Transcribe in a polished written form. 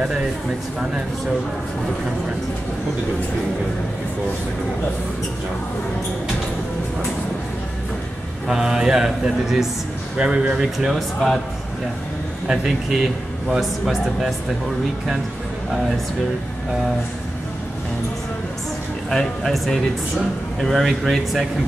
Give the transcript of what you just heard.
It makes fun and so we become friends. What did you think before second jump? Yeah, that it is very, very close, but yeah, I think he was the best the whole weekend. It's very, and yes, I said it's a very great second.